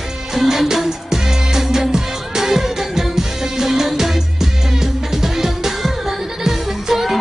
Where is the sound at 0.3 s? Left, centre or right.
Centre.